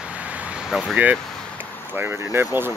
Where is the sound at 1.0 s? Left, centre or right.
Right.